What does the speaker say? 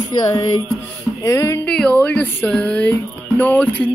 Side, and the other side, not.